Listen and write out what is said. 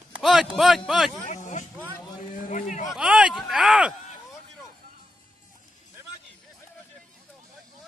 Pojď, pojď, pojď! Pojď!